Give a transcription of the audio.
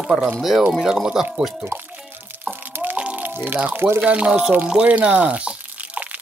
Parrandeo, mira cómo te has puesto. Que las juergas no son buenas.